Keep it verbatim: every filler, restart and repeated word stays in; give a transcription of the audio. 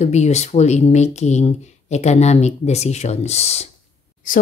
To be useful in making economic decisions.